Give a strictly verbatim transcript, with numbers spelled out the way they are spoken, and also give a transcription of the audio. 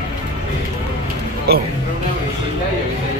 Oh.